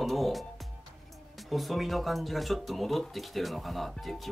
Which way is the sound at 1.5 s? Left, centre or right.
Centre.